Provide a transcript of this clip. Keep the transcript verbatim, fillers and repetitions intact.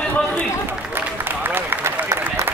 Recrues.